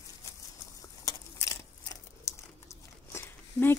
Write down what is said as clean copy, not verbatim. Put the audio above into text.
मैं।